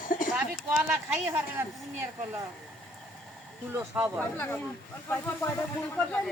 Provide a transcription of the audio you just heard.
ভাবি কলা খাইয়ে পারবে না, দুনিয়ার কলা। ফুলও সব। কয়টা ফুল করবেন?